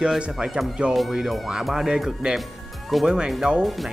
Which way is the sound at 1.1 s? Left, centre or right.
Centre.